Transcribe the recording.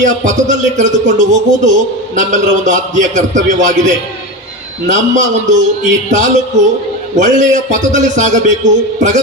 ಪಥದಲ್ಲಿ ಕರೆದುಕೊಂಡು ಹೋಗುವುದು ನಮ್ಮೆಲ್ಲರ ಒಂದು ಆದ್ಯ ಕರ್ತವ್ಯವಾಗಿದೆ. ನಮ್ಮ ಒಂದು ಈ ತಾಲೂಕು ಒಳ್ಳೆಯ ಪಥದಲ್ಲಿ ಸಾಗಬೇಕು, ಪ್ರಗತಿ.